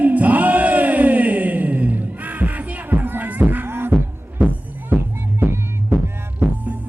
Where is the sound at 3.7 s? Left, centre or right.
Right.